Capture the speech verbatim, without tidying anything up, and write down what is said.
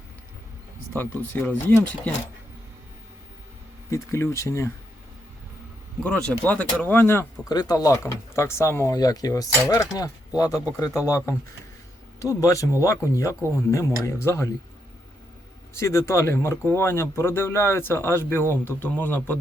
Ось так тут всі роз'ємчики підключені. Коротше, плата керування покрита лаком. Так само, як і ось ця верхня плата покрита лаком. Тут бачимо, лаку ніякого немає взагалі. Всі деталі маркування продивляються аж бігом. Тобто можна.